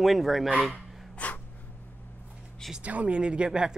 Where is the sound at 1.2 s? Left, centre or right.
Left.